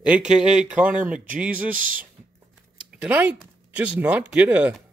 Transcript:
AKA Connor McJesus. Did I just not get a